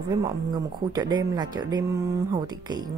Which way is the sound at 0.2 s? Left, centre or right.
Centre.